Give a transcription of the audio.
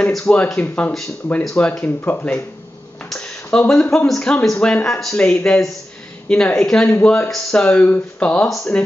It's working properly. Well, when the problems come is when actually there's, you know, it can only work so fast, and